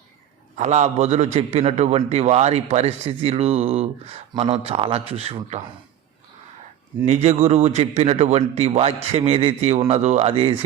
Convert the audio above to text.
అలా బదులు చెప్పినటువంటి వారి పరిస్థితులు మనం చాలా చూసి ఉంటాం. నిజ గురువు చెప్పినటువంటి వాక్యం ఏదైతే ఉన్నదో అదే.